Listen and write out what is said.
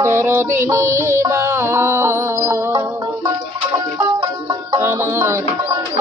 দরদিনী মা আমার।